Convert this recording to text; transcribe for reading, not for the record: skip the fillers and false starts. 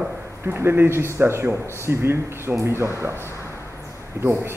toutes les législations civiles qui sont mises en place. Et donc,